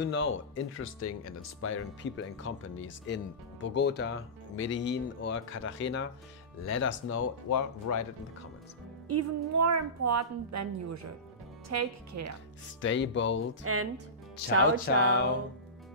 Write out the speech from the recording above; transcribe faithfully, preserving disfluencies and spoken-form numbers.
You know interesting and inspiring people and companies in Bogota, Medellin or Cartagena? Let us know or write it in the comments. Even more important than usual, take care. Stay bold. And ciao, ciao. Ciao.